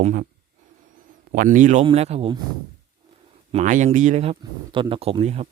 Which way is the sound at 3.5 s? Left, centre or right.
Right.